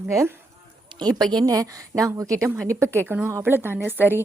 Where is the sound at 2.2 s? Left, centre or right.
Right.